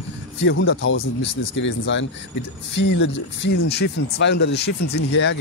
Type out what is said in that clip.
400.000 müssen es gewesen sein, mit vielen, vielen Schiffen, 200 Schiffen sind hierher.